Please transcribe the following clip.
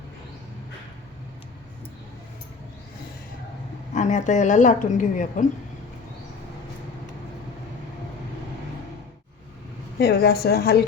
आणि आता याला लाटून घेऊया आपण. हे बघा, असं हलकं.